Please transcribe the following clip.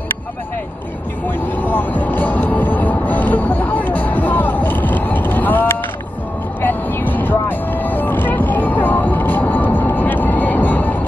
Up ahead, 2.2 kilometers. Bethune Drive.